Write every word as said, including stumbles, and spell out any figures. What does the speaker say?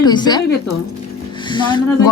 হইছে। তো।